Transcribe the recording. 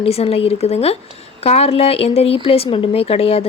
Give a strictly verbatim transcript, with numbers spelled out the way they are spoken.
கண்டிஷனில் இருக்குதுங்க. காரில் எந்த ரீப்ளேஸ்மெண்ட்டுமே கிடையாது.